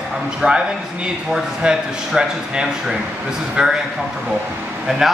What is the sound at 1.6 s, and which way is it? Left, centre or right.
Speech, centre.